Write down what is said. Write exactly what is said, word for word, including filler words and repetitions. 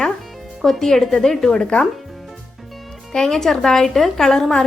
കൊത്തിയെടുത്തത് ഇട്ട് കൊടുക്കാം. തേങ്ങ ചെറുതായിട്ട് കളർ മാറി.